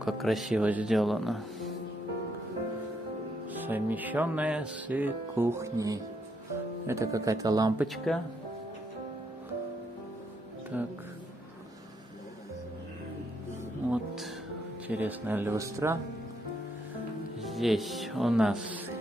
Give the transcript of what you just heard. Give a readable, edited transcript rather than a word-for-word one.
Как красиво сделано. Совмещенная с кухней. Это какая-то лампочка. Так. Вот интересная люстра. Здесь у нас